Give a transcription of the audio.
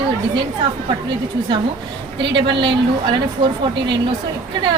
Designs of పట్టులు అయితే చూసాము. 399లు, అలానే 449లో. సో ఇక్కడ.